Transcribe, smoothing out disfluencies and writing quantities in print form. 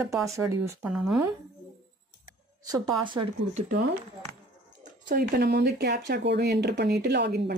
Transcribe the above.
Password use பண்ணணும். So password கொடுத்துட்டோம். So இப்போ நம்ம வந்து கேப்சா கோடும் என்ட்ரு பண்ணிவிட்டு லாகின் பண்ண.